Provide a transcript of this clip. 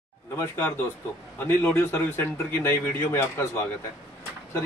नमस्कार दोस्तों, Anil audio service centre की नई वीडियो में आपका स्वागत है। सर।